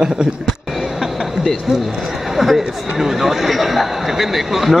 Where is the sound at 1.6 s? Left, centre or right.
Centre.